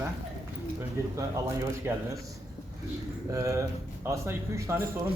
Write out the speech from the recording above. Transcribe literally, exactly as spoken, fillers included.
Öncelikle Alanya'ya hoş geldiniz. Ee, aslında iki üç tane sorun.